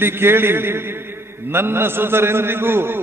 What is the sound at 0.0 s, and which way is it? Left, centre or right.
A man's voice, right.